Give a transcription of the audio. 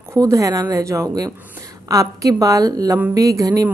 खुद हैरान रह जाओगे। आपके बाल लंबी घनी।